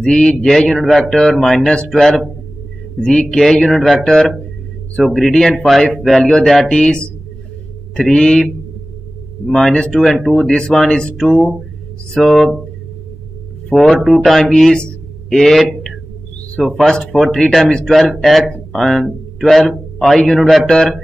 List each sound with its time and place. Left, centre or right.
0.0 s a man's voice: centre
1.0 s a man's voice: centre
6.7 s speech: centre
9.5 s speech: centre
10.7 s a man's voice: centre
13.7 s speech: centre
15.3 s a sound: centre
16.6 s a man's voice: centre
17.9 s a man's voice: centre
20.6 s speech: centre